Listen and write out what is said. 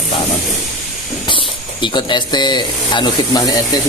Ikut ST anu khidmahnya ST.